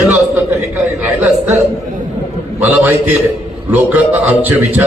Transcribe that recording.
गेलो असतं तर हे काय राहिलं असतं? मला माहिती आहे, लोक आमचे विचार.